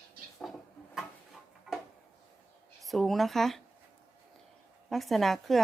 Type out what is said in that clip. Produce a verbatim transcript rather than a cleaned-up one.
สูงนะคะ ลักษณะเครื่อง